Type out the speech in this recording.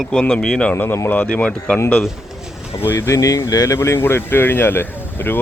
വന്ന മീനാണ് നമ്മൾ ആദ്യമായിട്ട് കണ്ടത്. അപ്പോൾ ഇതിനി ലേലവിളിയും കൂടെ ഇട്ട് കഴിഞ്ഞാൽ.